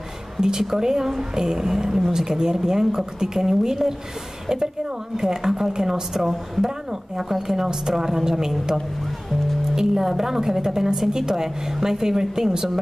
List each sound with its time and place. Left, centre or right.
0.4 s a woman's voice: centre
5.1 s speech: centre
9.8 s speech: centre